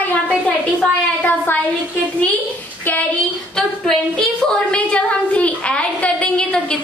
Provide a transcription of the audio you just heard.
यहाँ पे 35 आया था, 5 लिख के 3 कैरी। तो 24 में जब हम 3 ऐड कर देंगे तो कितना